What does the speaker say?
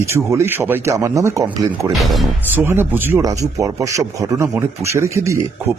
কিছু হলেই সবাইকে আমার নামে কমপ্লেন করে বেড়ানো। সোহানা বুঝলো রাজু পরপর সব ঘটনা মনে পুষে রেখে দিয়ে ক্ষোভ।